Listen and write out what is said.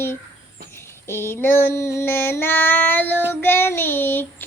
ഇരുന്ന് നാളുക.